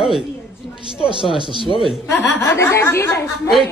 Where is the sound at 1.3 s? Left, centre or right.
Centre.